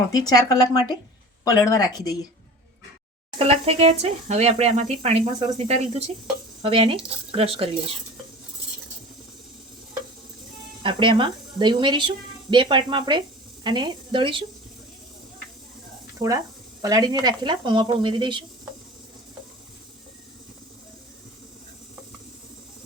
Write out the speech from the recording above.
3થી 4 કલાક માટે પલળવા રાખી દઈએ. કલાક થઈ ગયા છે. હવે આપણે આમાંથી પાણી પણ સરસ નિતારી લીધું છે. હવે આને ક્રશ કરી લઈશું. આપણે આમાં દહીં ઉમેરીશું. બે પાર્ટમાં આપણે આને દળીશું. થોડા પલાળીને રાખેલા પૌવા પણ ઉમેરી દઈશું.